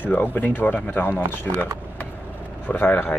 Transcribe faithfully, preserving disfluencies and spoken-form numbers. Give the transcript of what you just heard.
Stuur ook bediend worden met de hand aan het stuur voor de veiligheid.